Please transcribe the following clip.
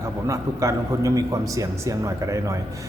ครับผมเนาะทุกการลงทุนย่อมมีความเสี่ยงเสี่ยงหน่อยก็ได้หน่อย